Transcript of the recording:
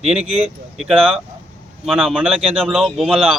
దీనికి ఇక్కడ మన మండల కేంద్రంలో భూమల్ల